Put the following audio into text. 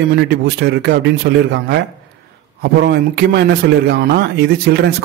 Immunity booster இருக்குது அப்படின்னு சொல்லியிருக்காங்க. அப்புறம் முக்கியமாக என்ன சொல்லியிருக்காங்கன்னா, இது சில்ட்ரன்ஸ்க்கு.